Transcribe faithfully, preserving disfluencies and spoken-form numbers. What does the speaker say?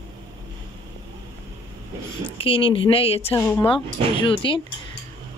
كاينين هنايا حتى هما موجودين.